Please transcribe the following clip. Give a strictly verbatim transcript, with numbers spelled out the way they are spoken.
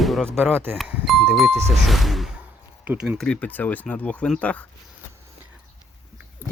Буду розбирати, дивитися, що з ним. Тут він кріпиться ось на двох винтах.